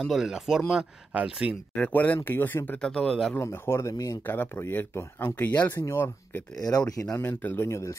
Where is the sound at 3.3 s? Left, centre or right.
Left.